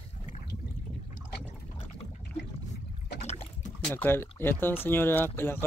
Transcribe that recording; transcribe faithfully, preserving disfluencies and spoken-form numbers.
La esta señora, la.